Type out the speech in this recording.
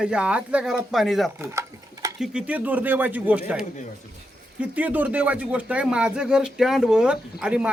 त्याच्या आतल्या घरात पाणी जातं. ही किती दुर्दैवाची गोष्ट आहे, किती दुर्दैवाची गोष्ट आहे. माझं घर स्टँडवर आणि.